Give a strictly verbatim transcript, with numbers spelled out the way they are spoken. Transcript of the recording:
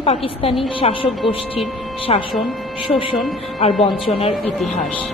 পাকিস্তানি শাসক গোষ্ঠীর শাসন, শোষণ আর বঞ্চনার ইতিহাস।